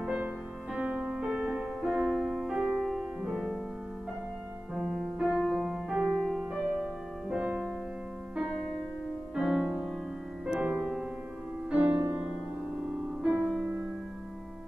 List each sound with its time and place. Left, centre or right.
0.0 s music: centre
0.7 s music: right; by 3.5 s centre
4.7 s music: centre
6.2 s music: centre
7.3 s music: centre
9.3 s music: centre